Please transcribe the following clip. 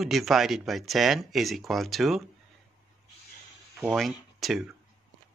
Divided by 10 is equal to 0.2.